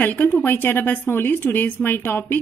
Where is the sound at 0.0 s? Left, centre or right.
Left.